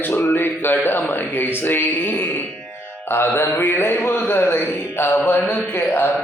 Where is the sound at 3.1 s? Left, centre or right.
Left.